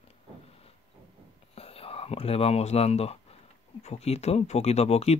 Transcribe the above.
Le vamos dando un poquito, poquito a poquito.